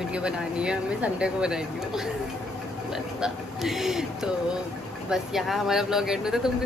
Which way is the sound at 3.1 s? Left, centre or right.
Centre.